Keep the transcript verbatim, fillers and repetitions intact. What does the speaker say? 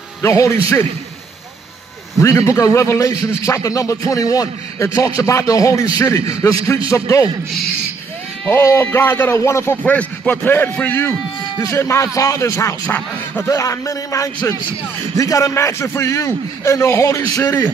The holy city. Read the book of Revelation, chapter number twenty-one. It talks about the holy city, the streets of gold. Oh, God got a wonderful place prepared for you. He said, my Father's house, there are many mansions. He got a mansion for you in the holy city.